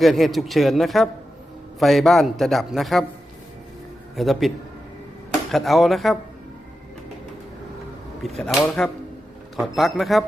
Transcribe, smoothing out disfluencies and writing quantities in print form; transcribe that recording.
กิดเหตุฉุกเฉินนะครับ ไฟบ้านจะดับนะครับ เราจะปิด คัทเอาท์นะครับ ปิดคัทเอาท์นะครับ ถอดปลั๊กนะครับ